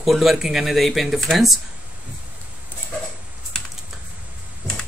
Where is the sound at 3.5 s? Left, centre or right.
Centre.